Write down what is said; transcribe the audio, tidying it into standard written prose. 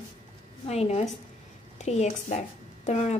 Minus three x bar. ત્રણ.